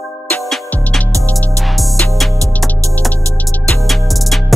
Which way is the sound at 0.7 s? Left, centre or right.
Left.